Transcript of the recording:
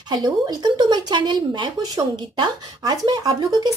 Hello, welcome to my channel. मैं हूँ संगीता। आज मैं आप लोगों के